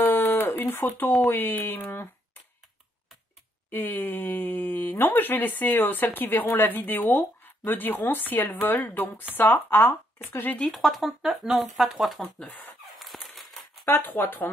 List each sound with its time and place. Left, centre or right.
0.0 s speech: left
3.7 s speech: left
10.7 s speech: centre
13.0 s a sound: centre
13.8 s speech: left